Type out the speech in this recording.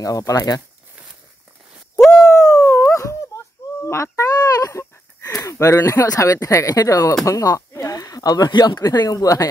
Nggak apa-apa lah ya. Wuh, matang. Baru nengok sawit kayaknya udah bengok. Apalagi yang keliling buahnya.